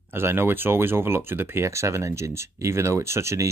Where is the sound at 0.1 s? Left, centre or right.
Right.